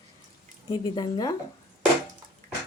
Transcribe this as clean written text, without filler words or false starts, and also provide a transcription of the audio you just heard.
ఈ విధంగా.